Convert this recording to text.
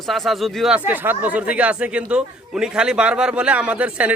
চাচা যদিও আজকে 7 বছর থেকে আছে, কিন্তু উনি খালি বারবার বলে আমাদের চ্যানেল।